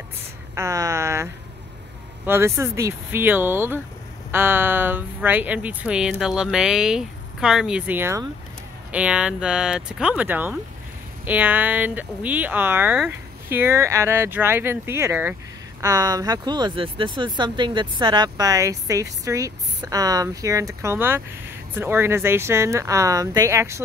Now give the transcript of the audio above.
Well, this is the field of right in between the LeMay Car Museum and the Tacoma Dome. And we are here at a drive-in theater. How cool is this? This was something that's set up by Safe Streets here in Tacoma. It's an organization. They actually